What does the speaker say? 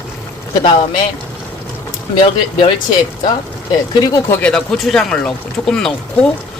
그 다음에 멸치액젓, 네, 그리고 거기에다 고추장을 넣고 조금 넣고.